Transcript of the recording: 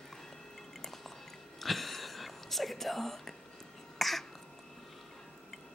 It's like a dog.